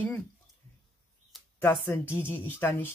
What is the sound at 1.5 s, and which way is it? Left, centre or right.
Speech, left.